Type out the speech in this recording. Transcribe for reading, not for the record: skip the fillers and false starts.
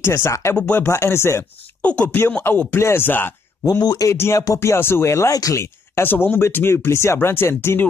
Latest a ɛbobɔ ɛba ɛne sɛ wokɔpie mu ɛwɔ players a wɔn mu edin ɛpɔpia so wɔ likely ɛsɛ wɔn mu bɛtumi replace aberanteɛ ndin.